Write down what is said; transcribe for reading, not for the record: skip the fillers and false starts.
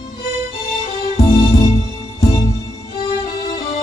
(no speech)